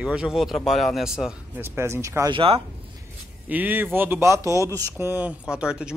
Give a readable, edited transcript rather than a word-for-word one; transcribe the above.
E hoje eu vou trabalhar nesse pezinho de cajá e vou adubar todos com a torta de